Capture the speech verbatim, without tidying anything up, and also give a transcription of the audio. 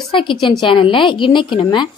kitchen சேனலில் இன்னைக்கு நம்ம